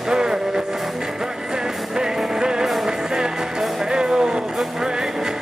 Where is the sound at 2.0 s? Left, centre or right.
Centre.